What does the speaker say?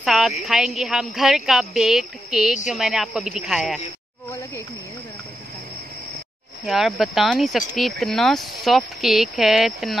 साथ खाएंगे हम घर का बेक्ड केक जो मैंने आपको अभी दिखाया है। वो वाला केक नहीं है जो यार, बता नहीं सकती, इतना सॉफ्ट केक है, इतना।